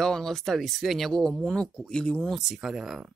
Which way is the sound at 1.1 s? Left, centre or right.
Centre.